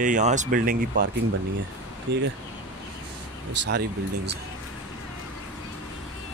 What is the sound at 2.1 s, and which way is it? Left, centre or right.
Speech, right.